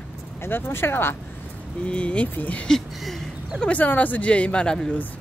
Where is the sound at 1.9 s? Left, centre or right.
Left.